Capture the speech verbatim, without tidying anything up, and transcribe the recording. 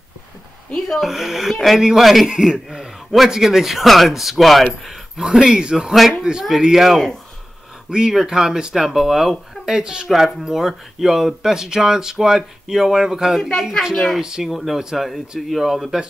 He's older than you. Anyway, once again, the John Squad. Please like this video. This. Leave your comments down below and subscribe for more. You're all the best John Squad. You're one of a kind of each and every single. No, it's not. It's you're all the best.